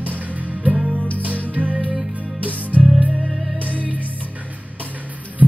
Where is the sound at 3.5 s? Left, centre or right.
Right.